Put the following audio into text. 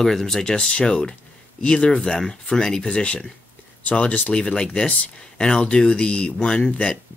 Algorithms I just showed, either of them from any position. So I'll just leave it like this, and I'll do the one that